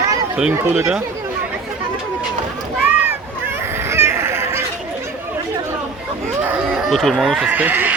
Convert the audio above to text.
Swimming pool এটা। প্রচুর মানুষ আজকে।